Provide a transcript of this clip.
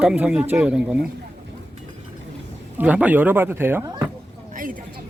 감성이 있죠, 이런 거는. 이거 한번 열어봐도 돼요? 아니.